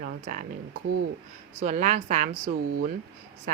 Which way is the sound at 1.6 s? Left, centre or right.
Right.